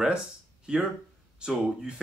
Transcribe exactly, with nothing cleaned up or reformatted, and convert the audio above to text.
Here. So you